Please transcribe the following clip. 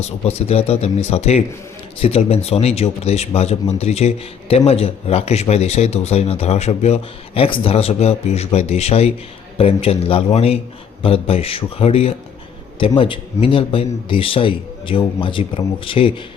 ઉપસ્થિત રહ્યા હતા. તેમની સાથે શીતલબેન સોની, જેઓ પ્રદેશ ભાજપ મંત્રી છે, તેમજ રાકેશભાઈ દેસાઈ, નવસારીના ધારાસભ્ય, એક્સ ધારાસભ્ય પિયુષભાઈ દેસાઈ, પ્રેમચંદ લાલવાણી, ભરતભાઈ સુખડિયા તેમજ મિનલબેન દેસાઈ, જેઓ માજી પ્રમુખ છે.